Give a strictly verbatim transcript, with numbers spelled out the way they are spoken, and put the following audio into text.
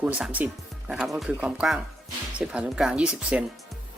คูณสามสิบ นะครับ ก็คือความกว้างเส้นผ่านศูนย์กลาง ยี่สิบ เซน